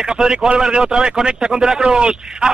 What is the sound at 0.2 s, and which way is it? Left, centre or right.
A man's voice, centre.